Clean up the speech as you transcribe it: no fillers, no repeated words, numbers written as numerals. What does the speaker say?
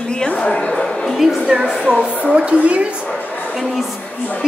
He lives there for 40 years and he's.